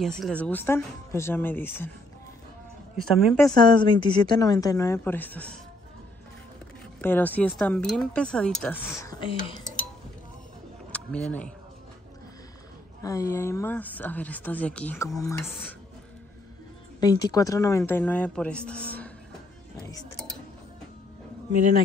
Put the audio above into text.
Ya si les gustan, pues ya me dicen. Están bien pesadas, $27.99 por estas. Pero sí están bien pesaditas. Miren ahí. Ahí hay más. A ver, estas de aquí, como más. $24.99 por estas. Ahí está. Miren.